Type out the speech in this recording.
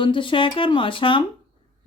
দন্তস্বয়াকার ম সাম।